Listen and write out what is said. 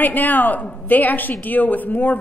Right now, they actually deal with more